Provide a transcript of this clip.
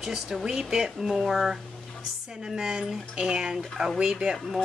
Just a wee bit more cinnamon and a wee bit more.